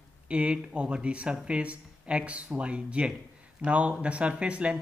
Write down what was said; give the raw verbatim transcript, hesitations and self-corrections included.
eight over the surface X Y Z. Now the surface length